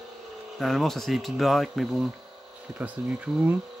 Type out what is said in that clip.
Normalement, ça c'est des petites baraques, mais bon, c'est pas ça du tout.